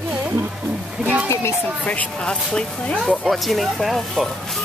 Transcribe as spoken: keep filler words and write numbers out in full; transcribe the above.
Could you get me some fresh parsley, please? What, what do you need flour for?